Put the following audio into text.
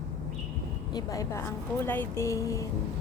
Iba-iba ang kulay din.